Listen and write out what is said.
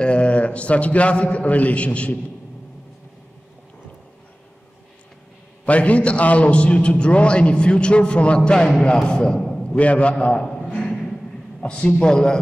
Stratigraphic relationship. PyRechNet allows you to draw any feature from a time graph. We have a simple